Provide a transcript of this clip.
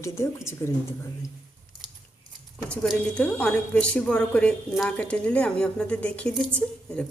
দিয়েও কুচি করে নিতে পারবেন। কুচি করে নিতে হবে, অনেক বেশি বড় করে না কেটে নিলে আমি আপনাদের দেখিয়ে দিচ্ছি এরকম।